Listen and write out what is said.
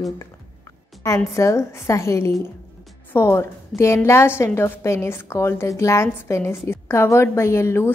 Answer: Saheli. 4. The enlarged end of penis called the glans penis is covered by a loose